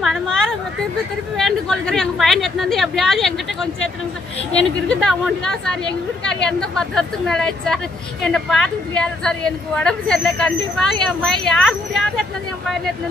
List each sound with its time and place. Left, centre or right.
0.0 s a sound: centre
1.3 s speech: centre
4.8 s speech: centre